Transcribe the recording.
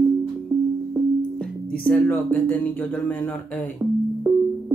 Díselo que este niño yo el menor, ey.